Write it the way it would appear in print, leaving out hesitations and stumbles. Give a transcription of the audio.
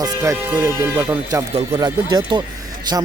Subscribe করে bell বাটনে চাপ দল করে রাখবেন, যেহেতু।